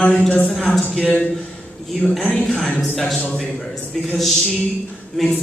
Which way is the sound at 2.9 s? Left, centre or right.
Centre.